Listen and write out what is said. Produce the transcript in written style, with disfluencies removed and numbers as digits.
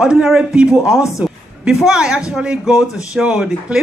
Ordinary people also. Before I actually go to show the clip,